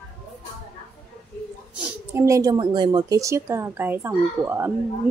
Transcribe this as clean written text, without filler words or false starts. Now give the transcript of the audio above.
Em lên cho mọi người một cái chiếc cái dòng của.